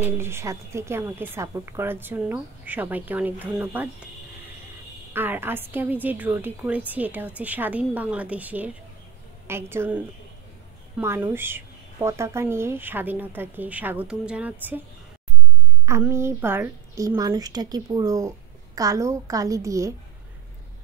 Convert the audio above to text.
চ্যানেলের সাথে থেকে আমাকে সাপোর্ট করার জন্য সবাইকে অনেক ধন্যবাদ। আর আজকে আমি যে ড্রটি করেছি এটা হচ্ছে স্বাধীন বাংলাদেশের একজন মানুষ পতাকা নিয়ে স্বাধীনতাকে স্বাগতম জানাচ্ছে। আমি এবার এই মানুষটাকে পুরো কালো কালি দিয়ে।